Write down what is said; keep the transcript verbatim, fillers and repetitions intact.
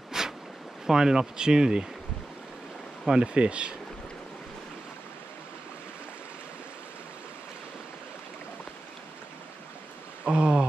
Find an opportunity. Find a fish. Oh.